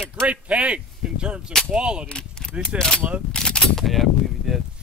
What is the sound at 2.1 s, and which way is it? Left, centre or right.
Speech, centre.